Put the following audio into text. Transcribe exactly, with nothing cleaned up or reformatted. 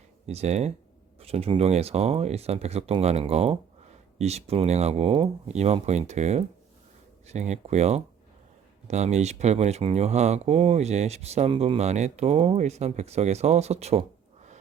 이제 부천 중동에서 일산 백석동 가는 거 이십 분 운행하고 이만 포인트 수행했고요. 그 다음에 이십팔 분에 종료하고 이제 십삼 분 만에 또 일산 백석에서 서초.